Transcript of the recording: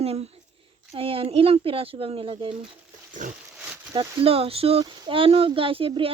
Ayan, ilang piraso bang nilagay mo? Tatlo. So, ano guys, every